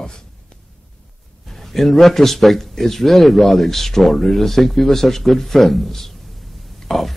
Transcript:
In retrospect, it's really rather extraordinary to think we were such good friends. After.